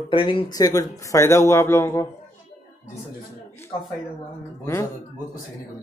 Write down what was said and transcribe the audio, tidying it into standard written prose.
Training से कुछ फ़ायदा हुआ आप लोगों को? जी सर, काफ़ी फायदा हुआ। बहुत ज़्यादा, बहुत कुछ सीखने को मिला।